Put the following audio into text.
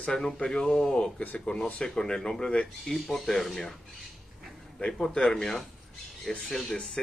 En un periodo que se conoce con el nombre de hipotermia. La hipotermia es el descenso.